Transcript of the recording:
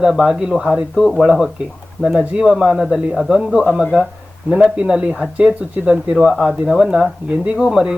ಬಾಗಿಲು ಹಾರಿತು ಒಳಹೊಕ್ಕಿ. ನನ್ನ ಜೀವಮಾನದಲ್ಲಿ ಅದೊಂದು ಅಮಗ ನೆನಪಿನಲ್ಲಿ ಹಚ್ಚೆ ಚುಚ್ಚಿದಂತಿರುವ ಆ ದಿನವನ್ನು ಎಂದಿಗೂ ಮರೆಯುವ.